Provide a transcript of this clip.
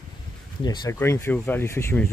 Yeah, so Greenfield Valley Fishing Resort.